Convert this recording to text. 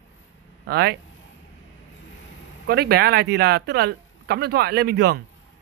Đấy. Con X7A này thì là tức là cắm điện thoại lên bình thường.